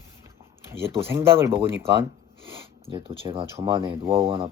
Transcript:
이제 또 생닭을 먹으니까 이제 또 제가 저만의 노하우 하나.